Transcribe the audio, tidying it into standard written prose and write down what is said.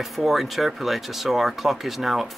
4 interpolator, so our clock is now at